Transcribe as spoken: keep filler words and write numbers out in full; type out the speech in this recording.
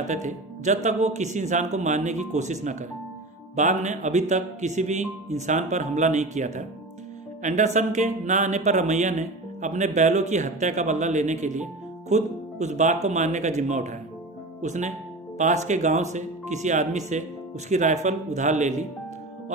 थे जब तक वो किसी इंसान को मारने की कोशिश न करे। बाघ ने अभी तक किसी भी इंसान पर हमला नहीं किया था। एंडरसन के न आने पर रमैया ने अपने बैलों की हत्या का बदला लेने के लिए खुद उस बाघ को मारने का जिम्मा उठाया। उसने पास के गांव से किसी आदमी से उसकी राइफल उधार ले ली।